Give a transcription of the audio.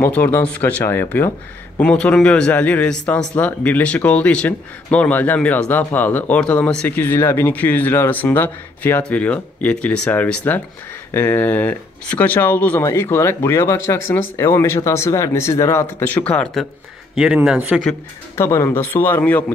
Motordan su kaçağı yapıyor. Bu motorun bir özelliği rezistansla birleşik olduğu için normalden biraz daha pahalı. Ortalama 800 ila 1200 lira arasında fiyat veriyor yetkili servisler. Su kaçağı olduğu zaman ilk olarak buraya bakacaksınız. E15 hatası verdiğinde siz de rahatlıkla şu kartı yerinden söküp tabanında su var mı yok mu?